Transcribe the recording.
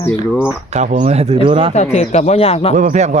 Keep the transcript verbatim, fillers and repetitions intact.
ถือรู้ ครับผมถือดูเนาะ ถ้าถือกับบ่ยากเนาะ เว้ยมาแพงกว่า